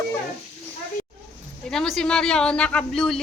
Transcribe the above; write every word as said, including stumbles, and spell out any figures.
Tignan mo si Maria, oh, naka-blue.